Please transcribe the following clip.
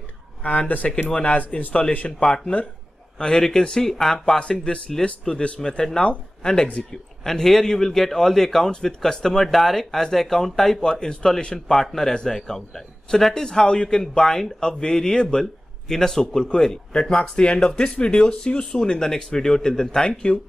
and the second one as installation partner. Now here you can see I am passing this list to this method now and execute. And here you will get all the accounts with customer direct as the account type or installation partner as the account type. So that is how you can bind a variable in a SOQL query. That marks the end of this video. See you soon in the next video. Till then, thank you.